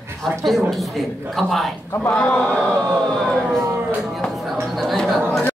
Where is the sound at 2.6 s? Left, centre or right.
Right.